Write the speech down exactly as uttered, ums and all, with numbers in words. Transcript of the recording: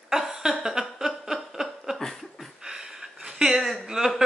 Vind je dit glorious?